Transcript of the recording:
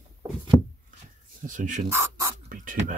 This one shouldn't be too bad.